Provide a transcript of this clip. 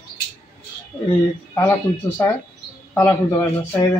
এই তালা খুলতে চায়, তালা খুলতে পারে না।